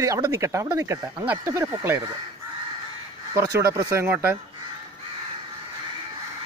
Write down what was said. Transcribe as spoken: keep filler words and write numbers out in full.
അവിടെ നിൽക്കട്ടെ, അവിടെ നിൽക്കട്ടെ, അങ്ങ് അറ്റം വരെ പൊക്കളയരുത്. കുറച്ചുകൂടെ പ്രിസം ഇങ്ങോട്ട്.